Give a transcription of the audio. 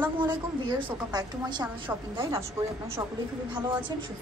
আসসালামু আলাইকুম viewers, welcome back to my channel Shopping Guide. আশা করি আপনারা সকলেই খুবই ভালো আছেন, সুস্থ।